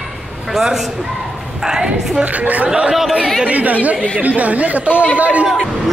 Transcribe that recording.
First. Udah, Bang, jadi Lidahnya ketelan tadi.